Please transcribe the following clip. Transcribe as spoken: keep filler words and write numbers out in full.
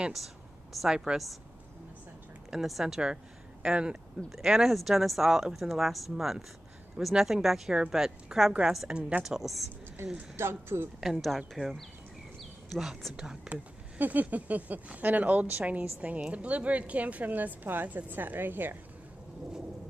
Cypress in the center. In the center. And Anna has done this all within the last month. There was nothing back here but crabgrass and nettles. And dog poop. And dog poo. Lots of dog poo. And an old Chinese thingy. The bluebird came from this pot that sat right here.